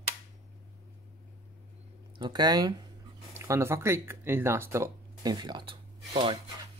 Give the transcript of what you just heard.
Ok, quando fa clic il nastro è infilato. Poi.